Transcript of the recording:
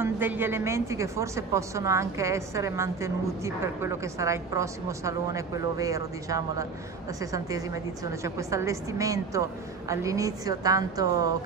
Degli elementi che forse possono anche essere mantenuti per quello che sarà il prossimo salone, quello vero, diciamo, la 60ª edizione, cioè questo allestimento all'inizio tanto